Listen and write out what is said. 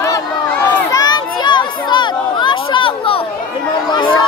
أحسنت يا أستاذ، ما شاء الله.